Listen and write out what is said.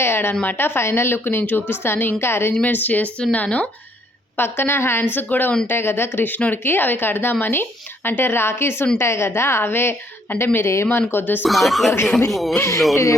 అయ్యాడనమాట. Final look నేను చూపిస్తాను. ఇంకా అరేంజ్మెంట్స్ చేస్తున్నాను. పక్కన హ్యాండ్స్ కూడా ఉంటాయి కదా కృష్ణుడికి, అవి కడదామని. అంటే రాఖీస్ ఉంటాయి కదా అవే. అంటే మీరు ఏమనుకోద్దు, స్మార్ట్ వర్క్ అని. నేను.